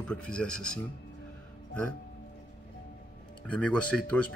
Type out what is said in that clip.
Para que fizesse assim, né? Meu amigo aceitou.